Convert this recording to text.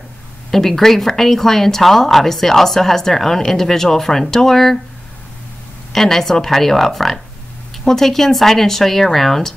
It'd be great for any clientele. Obviously, also has their own individual front door and nice little patio out front. We'll take you inside and show you around.